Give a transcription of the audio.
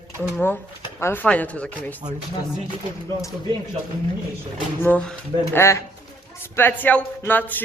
No, ale fajne to takie miejsce. Ale na zdjęciu to wygląda to większe, a to mniejsze. No. Specjał na 3.